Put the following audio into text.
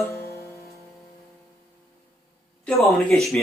Devamını geçmeyelim.